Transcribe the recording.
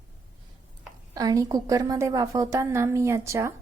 आणि कुकरमध्ये वाफवताना मी याच्या